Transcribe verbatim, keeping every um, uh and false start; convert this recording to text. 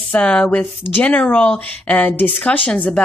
Uh, with general uh, discussions about.